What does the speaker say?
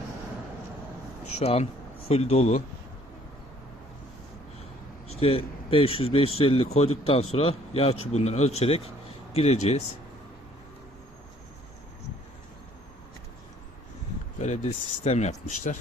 Şu an full dolu. İşte 500-550 koyduktan sonra yağ çubuğundan ölçerek gireceğiz. Böyle bir sistem yapmışlar.